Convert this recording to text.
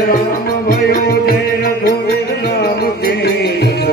રામ ભયો જય રઘુવીર નામ કે.